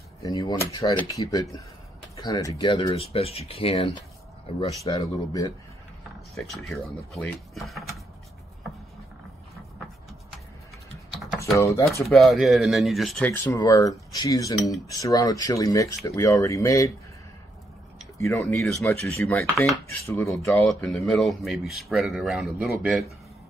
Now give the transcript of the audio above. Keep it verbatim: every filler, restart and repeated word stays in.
And you want to try to keep it kind of together as best you can. I rushed that a little bit. Fix it here on the plate. So that's about it. And then you just take some of our cheese and serrano chili mix that we already made. You don't need as much as you might think. Just a little dollop in the middle, maybe spread it around a little bit.